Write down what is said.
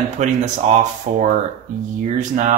Been putting this off for years now.